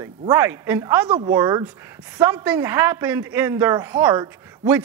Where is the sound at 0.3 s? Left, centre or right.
Centre.